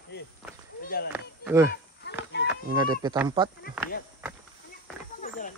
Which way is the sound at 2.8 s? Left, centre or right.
Centre.